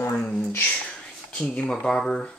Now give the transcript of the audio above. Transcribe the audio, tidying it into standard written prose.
Orange Thingamabobber.